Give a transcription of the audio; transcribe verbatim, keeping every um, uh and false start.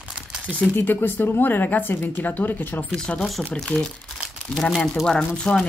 Se sentite questo rumore, ragazzi, è il ventilatore che ce l'ho fisso addosso perché veramente, guarda, non so.